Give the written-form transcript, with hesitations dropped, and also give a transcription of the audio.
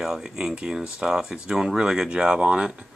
All the inking and stuff. He's doing a really good job on it.